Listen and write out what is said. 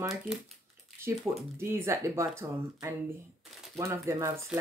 Market. She put these at the bottom, and one of them have